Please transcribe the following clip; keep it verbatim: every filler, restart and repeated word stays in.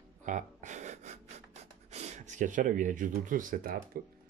A schiacciare viene giù tutto il setup.